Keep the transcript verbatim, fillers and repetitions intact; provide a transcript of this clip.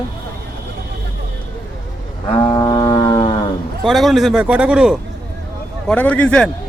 কয়টা করে নিছেন ভাই? কয়টা গরু কয়টা করে কিনছেন?